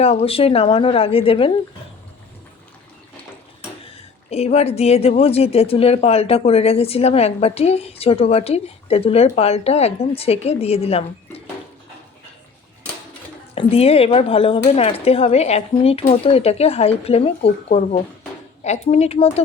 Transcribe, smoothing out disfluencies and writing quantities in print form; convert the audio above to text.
অবশ্যই নামানোর আগে দেবেন। এইবার দিয়ে দেবো যে তেঁতুলের পালটা করে রেখেছিলাম এক বাটি, ছোটো বাটির তেঁতুলের পালটা একদম ছেঁকে দিয়ে দিলাম। দিয়ে এবার ভালোভাবে নাড়তে হবে। 1 মিনিট মতো এটাকে হাই ফ্লেমে কুক করব। 1 মিনিট মতো।